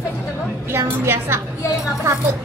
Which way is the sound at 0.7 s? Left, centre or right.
Right.